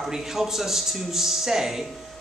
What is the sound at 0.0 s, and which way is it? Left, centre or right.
Speech, centre.